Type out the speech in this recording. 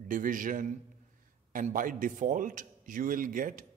division, and by default you will get